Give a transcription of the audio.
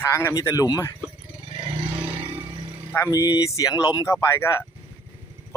ทางมีแต่หลุม ถ้ามีเสียงลมเข้าไปก็